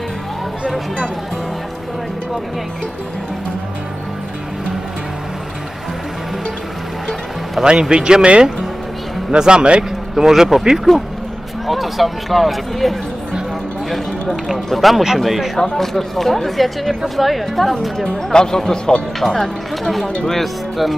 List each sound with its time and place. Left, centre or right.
7.6 s speech: right
10.2 s speech: centre
11.6 s a man's voice: centre
15.5 s speech: centre
15.8 s a man's voice: centre
18.3 s a man's voice: centre